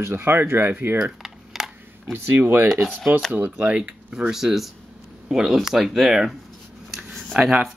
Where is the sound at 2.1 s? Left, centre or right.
Right.